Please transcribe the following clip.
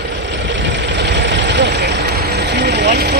Look, you see where the lights